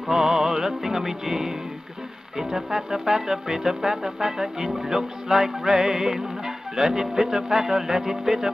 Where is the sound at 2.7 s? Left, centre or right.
Centre.